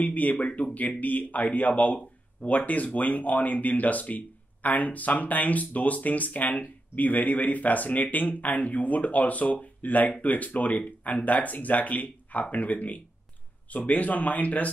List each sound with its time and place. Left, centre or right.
0.0 s speech: left